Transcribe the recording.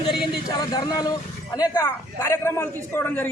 జరిగింది. చాలా ధర్నాలు, అనేక కార్యక్రమాలు తీసుకోవడం జరిగింది.